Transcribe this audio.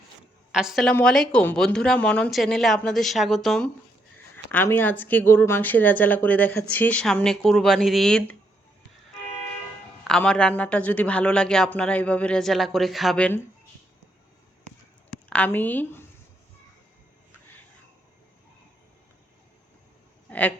আসসালামু আলাইকুম বন্ধুরা, মনন চ্যানেলে আপনাদের স্বাগতম। আমি আজকে গরুর মাংসের রেজালা করে দেখাচ্ছি। সামনে কোরবানির ঈদ। আমার রান্নাটা যদি ভালো লাগে আপনারা এভাবে রেজালা করে খাবেন। আমি এক